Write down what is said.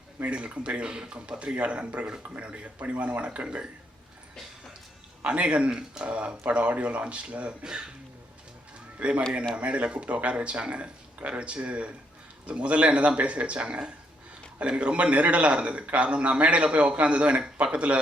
மேடையில் இருக்கும் பெரியவர்களுக்கும் பத்திரிகையாளர் நண்பர்களுக்கும் என்னுடைய பணிவான வணக்கங்கள். அநேகன் பட ஆடியோ லான்ச்சில் இதே மாதிரி என்னை மேடையில் கூப்பிட்டு உட்கார வச்சாங்க. உட்கார வச்சு அது முதல்ல என்ன தான் பேச வச்சாங்க. அது எனக்கு ரொம்ப நெருடலாக இருந்தது. காரணம், நான் மேடையில் போய் உட்காந்ததும் எனக்கு பக்கத்தில்.